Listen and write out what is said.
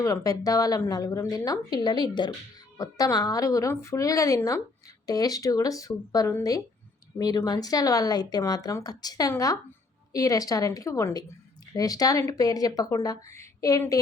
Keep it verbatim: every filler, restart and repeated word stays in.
పెద్దవాళ్ళం నలుగురం తిన్నాం, పిల్లలు ఇద్దరు, మొత్తం ఆరుగురం ఫుల్గా తిన్నాం. టేస్ట్ కూడా సూపర్ ఉంది. మీరు మంచిర్యాల వాళ్ళు అయితే మాత్రం ఖచ్చితంగా ఈ రెస్టారెంట్కి పోండి. రెస్టారెంట్ పేరు చెప్పకుండా ఏంటి?